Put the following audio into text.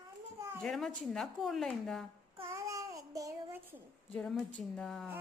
జ్వరం వచ్చిందా, కోల్డ్ అయిందా? జ్వరం వచ్చిందా?